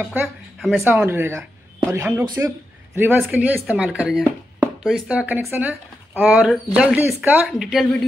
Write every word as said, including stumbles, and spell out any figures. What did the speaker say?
आपका हमेशा ऑन रहेगा और हम लोग सिर्फ रिवर्स के लिए इस्तेमाल करेंगे। तो इस तरह कनेक्शन है और जल्द ही इसका डिटेल वीडियो।